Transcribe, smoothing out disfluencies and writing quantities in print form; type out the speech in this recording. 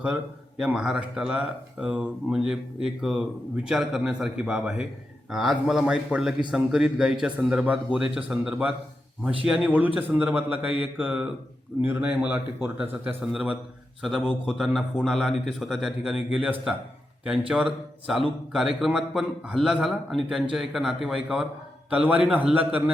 खर या महाराष्ट्राला म्हणजे एक विचार करण्यासारखी बाब आहे. आज मला माहीत पडलं की संकरित गाईच्या संदर्भात, गोऱ्याच्या संदर्भात, म्हशी आणि वळूच्या संदर्भातला काही एक निर्णय मला वाटते कोर्टाचा, त्या संदर्भात सदाभाऊ खोतांना फोन आला आणि ते स्वतः त्या ठिकाणी गेले असता त्यांच्यावर चालू कार्यक्रमात पण हल्ला झाला आणि त्यांच्या एका नातेवाईकावर तलवारीनं हल्ला करण्यात.